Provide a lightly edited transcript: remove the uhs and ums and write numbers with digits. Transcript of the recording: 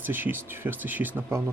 C6. Ферзь C6, напевно.